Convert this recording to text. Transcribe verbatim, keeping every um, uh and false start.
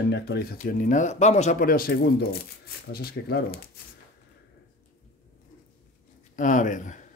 Ni actualización ni nada. Vamos a por el segundo. Lo que pasa es que, claro. A ver.